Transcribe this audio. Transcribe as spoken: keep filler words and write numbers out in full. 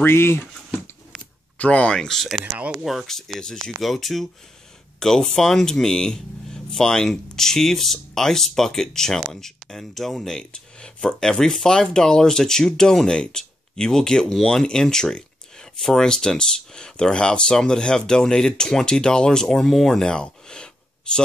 Three drawings, and how it works is, is you go to GoFundMe, find Chiefs Ice Bucket Challenge, and donate. For every five dollars that you donate, you will get one entry. For instance, there have some that have donated twenty dollars or more now. So